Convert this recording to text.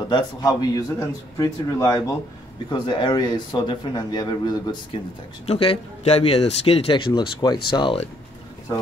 That's how we use it, and it's pretty reliable because the area is so different and we have a really good skin detection. Okay. Yeah, the skin detection looks quite solid.